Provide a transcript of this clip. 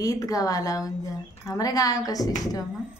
गीत गवाला उनजा। हमरे गाँव का सिस्टम है।